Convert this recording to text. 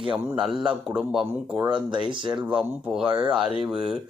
நல்ல குடும்பம், குழந்தை செல்வம், புகழ், அறிவு.